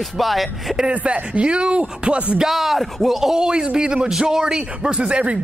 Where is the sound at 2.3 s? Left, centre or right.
Centre.